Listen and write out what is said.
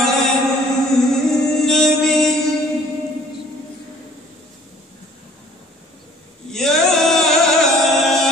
النبي. يا.